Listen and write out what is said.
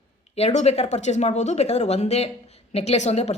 ಎರಡೂ ಬೇಕಾದ್ರೆ ಪರ್ಚೇಸ್ ಮಾಡ್ಬೋದು, ಬೇಕಾದ್ರೆ ಒಂದೇ ನೆಕ್ಲೆಸ್ ಒಂದೇ.